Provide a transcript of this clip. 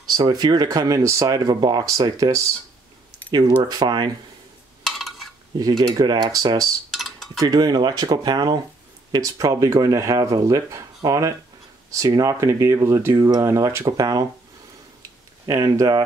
So if you were to come in the side of a box like this, it would work fine. You could get good access. If you're doing an electrical panel, it's probably going to have a lip on it, so you're not going to be able to do an electrical panel. And